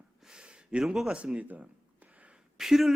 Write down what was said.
이런 것 같습니다. 피를